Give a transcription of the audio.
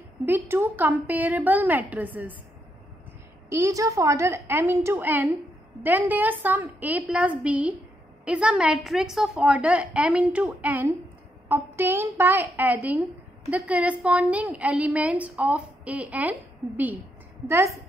be two comparable matrices, each of order m into n, then their sum A plus B is a matrix of order m into n obtained by adding the corresponding elements of A and B. Thus,